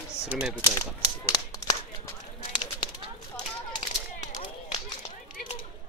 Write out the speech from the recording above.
スルメ部隊がすごい。